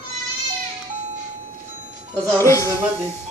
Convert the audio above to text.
Sasa oro zẹ ma de.